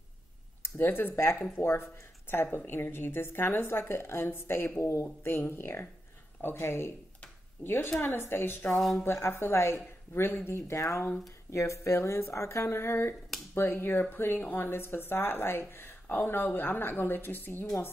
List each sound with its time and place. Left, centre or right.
0.6 s a woman's voice: left
8.7 s speech: centre
9.0 s speech: left
10.1 s speech: left
11.5 s a woman's voice: left